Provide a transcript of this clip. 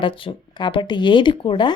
కాబట్టి ఏది కూడా.